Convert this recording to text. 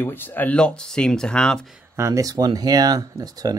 Which a lot seem to have, and this one here, let's turn